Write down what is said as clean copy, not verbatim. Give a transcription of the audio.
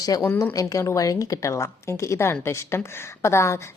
പക്ഷേ ഒന്നും എനിക്കങ്ങോട്ട് വഴങ്ങി കിട്ടില്ല. എനിക്ക് ഇതാണ് കേട്ടോ ഇഷ്ടം. അപ്പോൾ അതാ.